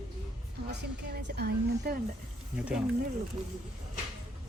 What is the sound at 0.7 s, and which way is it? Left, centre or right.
A woman's voice, right.